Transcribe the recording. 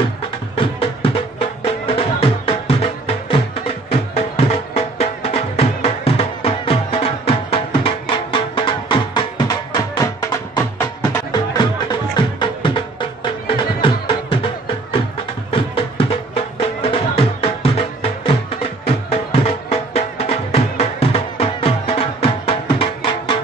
(no speech)